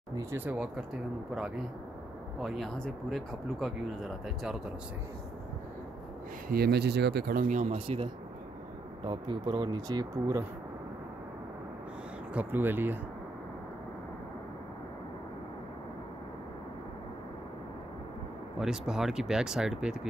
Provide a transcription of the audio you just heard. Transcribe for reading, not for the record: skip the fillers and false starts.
नीचे से वॉक करते हुए हम ऊपर आ गए हैं और यहाँ से पूरे खपलू का व्यू नज़र आता है चारों तरफ से। ये मैं जिस जगह पे खड़ा हूँ यहाँ मस्जिद है टॉप के ऊपर, और नीचे ये पूरा खपलू वैली है। और इस पहाड़ की बैक साइड पे।